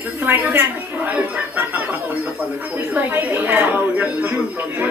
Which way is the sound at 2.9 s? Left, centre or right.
Right.